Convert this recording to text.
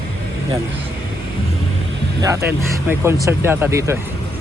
Yan. Natin, may concert yata dito eh.